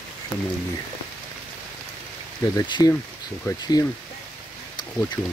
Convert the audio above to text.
Шановні глядачі, слухачі, хочу.